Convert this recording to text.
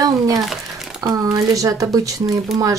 У меня лежат обычные бумажные.